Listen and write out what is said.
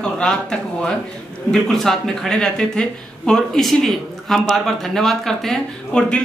और रात तक वो है बिल्कुल साथ में खड़े रहते थे और इसीलिए हम बार बार धन्यवाद करते हैं और दिल।